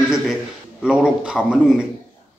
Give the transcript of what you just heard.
ꯈꯪꯖꯗꯦ꯫ ꯂꯧꯔꯣꯛ ꯊꯥ ꯃꯅꯨꯡꯅꯤ꯫